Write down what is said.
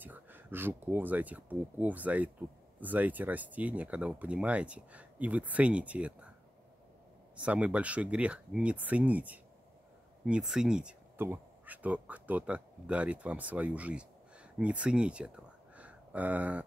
Этих жуков, за этих пауков, за эти растения, когда вы понимаете и вы цените это. Самый большой грех — не ценить. Не ценить то, что кто-то дарит вам свою жизнь. Не ценить этого.